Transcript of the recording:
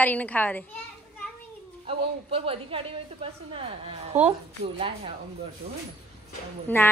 કરીને ખાવા દે. ઉપર બધી કાઢી હોય તો પાછું ના. હું? ઝોલા આમ દોઢો હોય ને. ના.